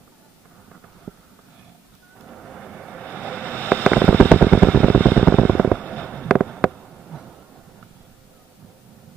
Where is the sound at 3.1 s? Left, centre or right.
Left.